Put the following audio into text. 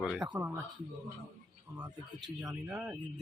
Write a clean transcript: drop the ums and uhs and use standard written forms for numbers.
এখন আমরা কি বলবো, আমরা তো কিছু জানি না।